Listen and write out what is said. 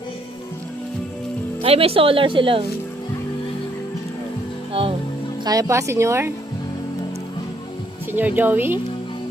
Ay, may solar sila. Oh. Kaya pa, senyor? Senyor Joey?